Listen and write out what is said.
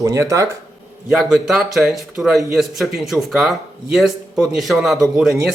Nie tak? Jakby ta część, w której jest przepięciówka, jest podniesiona do góry, nie.